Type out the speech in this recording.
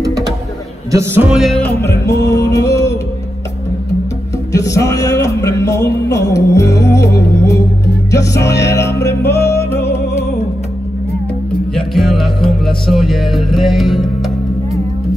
Yo soy el hombre mono. Yo soy el hombre mono. Yo soy el hombre mono. Y aquí en la jungla soy el rey.